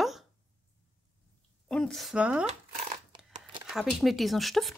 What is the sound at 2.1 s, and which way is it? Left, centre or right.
Speech, centre.